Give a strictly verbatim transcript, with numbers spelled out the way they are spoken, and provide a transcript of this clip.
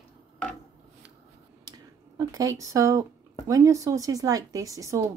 Okay, so when your sauce is like this, it's all